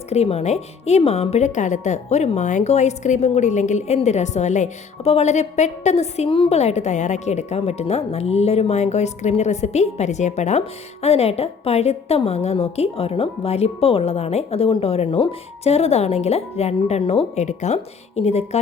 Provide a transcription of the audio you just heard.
ഐസ്ക്രീമാണ്. ഈ മാമ്പഴക്കാലത്ത് ഒരു മാംഗോ ഐസ്ക്രീമും കൂടി ഇല്ലെങ്കിൽ എന്ത് രസമല്ലേ? അപ്പോൾ വളരെ പെട്ടെന്ന് സിമ്പിളായിട്ട് തയ്യാറാക്കി എടുക്കാൻ പറ്റുന്ന നല്ലൊരു മാംഗോ ഐസ്ക്രീമിന്റെ റെസിപ്പി പരിചയപ്പെടാം. അതിനായിട്ട് പഴുത്ത മാങ്ങ നോക്കി ഒരെണ്ണം വലിപ്പമുള്ളതാണ്, അതുകൊണ്ട് ഒരെണ്ണവും ചെറുതാണെങ്കിൽ രണ്ടെണ്ണവും എടുക്കാം. ഇനി ഇത്